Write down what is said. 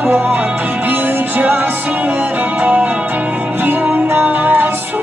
Want you just a little more. You know.